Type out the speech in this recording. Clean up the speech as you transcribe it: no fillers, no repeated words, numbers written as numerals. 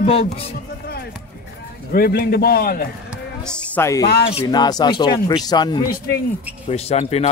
Bogs. Dribbling the ball. Say, Pass to pinasa to Christian. Christian. Christian. Christian.